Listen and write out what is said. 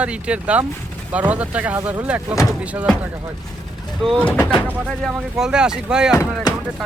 ইটের দাম 12,000 টাকা হাজার হলে 1,20,000 টাকা হয়। তো উনি টাকা পাঠায় দিয়ে আমাকে কল দেয়, আশিক ভাই আপনার অ্যাকাউন্টে।